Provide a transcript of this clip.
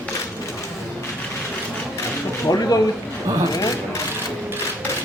멀리서. 네.